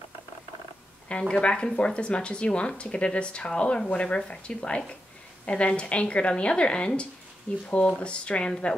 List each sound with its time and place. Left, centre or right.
1.3 s speech: centre